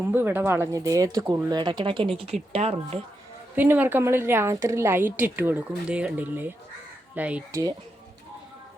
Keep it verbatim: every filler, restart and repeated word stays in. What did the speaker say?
മുമ്പ് ഇവിടെ വളഞ്ഞ് ദേഹത്ത് കൊള്ളും. ഇടയ്ക്കിടയ്ക്ക് എനിക്ക് കിട്ടാറുണ്ട്. പിന്നെ ഇവർക്ക് നമ്മൾ രാത്രി ലൈറ്റ് ഇട്ട് കൊടുക്കും. ദേ കണ്ടില്ലേ ലൈറ്റ്.